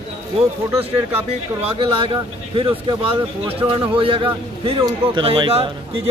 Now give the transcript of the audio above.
वो photo state copy करवा के लाएगा, फिर उसके बाद पोस्टमार्टम हो जाएगा, फिर उनको कहेगा कि।